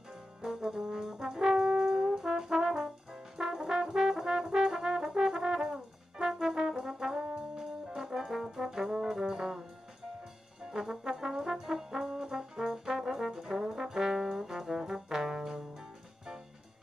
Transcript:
(no speech)